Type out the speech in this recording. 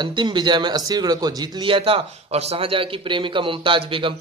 अंतिम विजय में असीरगढ़ को जीत लिया था और शाहजहां की प्रेमिका मुमताज बेगम